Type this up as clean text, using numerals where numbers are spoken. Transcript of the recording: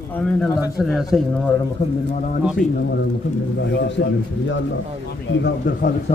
आमीन। अल्लाह सल्ली अला सय्यिदना मौलाना मुहम्मद व अला आलि सय्यिदना मौलाना मुहम्मद व बारिक वसल्लम। या अल्लाह, खलीफा अब्दुल खालिक।